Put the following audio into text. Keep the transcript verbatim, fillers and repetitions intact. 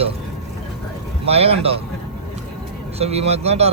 മഴ കണ്ടോ? പക്ഷെ വിമാനത്തിനായിട്ട്.